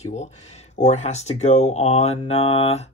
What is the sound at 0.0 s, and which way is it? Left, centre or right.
Speech, left.